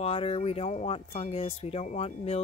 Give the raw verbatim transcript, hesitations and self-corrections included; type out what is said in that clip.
Water, we don't want fungus, we don't want mildew.